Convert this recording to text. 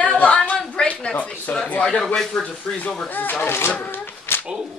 Yeah, well, I'm on break next week, so that's Well, I gotta wait for it to freeze over cuz it's out of the river. Oh.